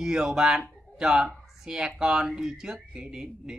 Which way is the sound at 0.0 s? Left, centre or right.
Centre.